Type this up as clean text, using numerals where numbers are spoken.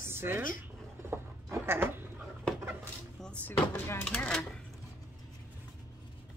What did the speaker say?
Sue? Okay. Let's see what we got here.